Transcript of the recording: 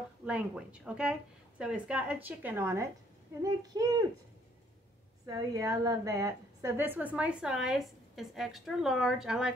language, okay? So it's got a chicken on it. Isn't it cute? So yeah, I love that. So this was my size. It's extra large. I like